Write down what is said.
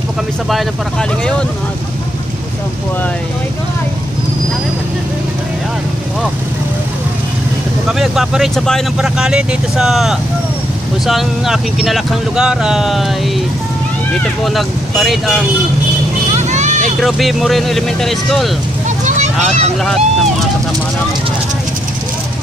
Po kami sa bayan ng Paracale ngayon. At kung saan po ay ayan, oh. Dito po kami nagpaparade sa bayan ng Paracale dito sa kung saan aking kinalakhang lugar ay dito po nagparade ang Pedro B. Moreno Elementary School at ang lahat ng mga kasama namin. Ayan.